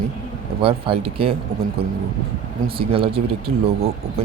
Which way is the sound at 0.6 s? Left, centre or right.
Centre.